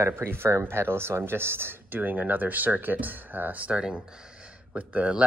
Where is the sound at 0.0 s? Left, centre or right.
Right.